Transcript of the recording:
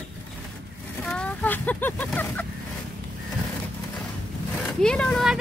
ஆஹா. கீழே விழுவாத.